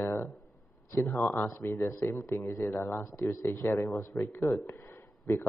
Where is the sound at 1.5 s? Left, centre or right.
Left.